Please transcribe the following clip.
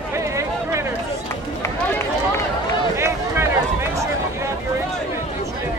Hey, eighth graders. Eighth graders, make sure that you have your instrument. Make sure you have